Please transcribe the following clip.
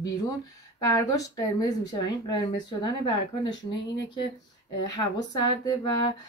بیرون، برگاش قرمز می‌شه و این قرمز شدن برگ‌ها نشونه اینه که هوا سرده و.